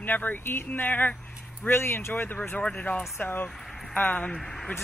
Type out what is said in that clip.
Never eaten there, really enjoyed the resort at all. So we just